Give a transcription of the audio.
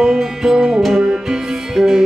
The work.